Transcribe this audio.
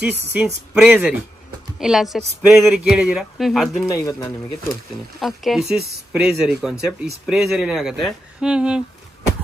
Scene spray ಜರಿ. ಇಲ್ಲ sir. Spray ಜರಿ ಕೇಳಿದೀರಾ? ಅದನ್ನ ಇವತ್ತು ನಾನು ನಿಮಗೆ ತೋರಿಸ್ತೀನಿ. This is spray zari concept. ಈ ಸ್ಪ್ರೇ ಜರಿ ಏನಾಗುತ್ತೆ? ಹ್ಮ್ ಹ್ಮ್.